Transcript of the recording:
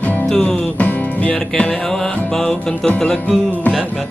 Tu, biar kelek awak bau kentut telegu, dak.